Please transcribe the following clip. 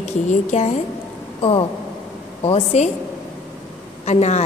देखिए ये क्या है? अ से अनार।